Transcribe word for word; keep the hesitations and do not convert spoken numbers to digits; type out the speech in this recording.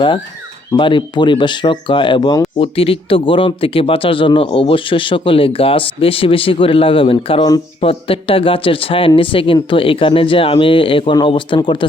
বাড়ির পরিবেশ রক্ষা এবং অতিরিক্ত গরম থেকে বাঁচার জন্য অবশ্যই সকলে গাছ বেশি বেশি করে লাগাবেন, কারণ প্রত্যেকটা গাছের ছায়ার নিচে কিন্তু এখানে যে আমি এখন অবস্থান করতে।